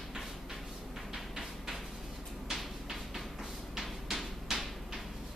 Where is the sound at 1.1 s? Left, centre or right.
Centre.